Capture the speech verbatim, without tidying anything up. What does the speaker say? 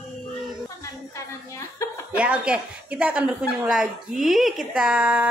Tangan kanannya. Ya oke, kita akan berkunjung lagi. Kita.